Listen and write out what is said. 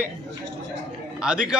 అధిక.